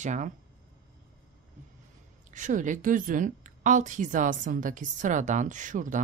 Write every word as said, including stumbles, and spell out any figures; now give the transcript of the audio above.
Şöyle gözün alt hizasındaki sıradan şuradan.